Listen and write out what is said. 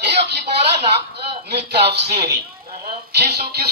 Hiyo Kiborana ni tafsiri.